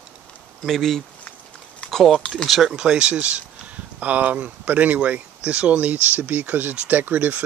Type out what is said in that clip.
Maybe caulked in certain places. But anyway, this all needs to be, because it's decorative for